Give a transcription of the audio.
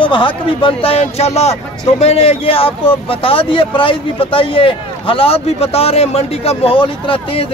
हक भी बनता है इंशाल्लाह। तो मैंने ये आपको बता दिए, प्राइस भी बताइए, हालात भी बता रहे हैं, मंडी का माहौल इतना तेज़।